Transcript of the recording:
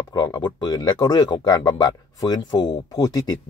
ครองอาวุธปืน และก็เรื่องของการบำบัดฟื้นฟูผู้ที่ติด